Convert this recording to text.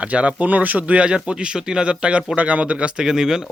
আর যারা 1500, 2000, 2500, 3000 টাকার প্রোডাক্ট আমাদের কাছ থেকে নেবেন,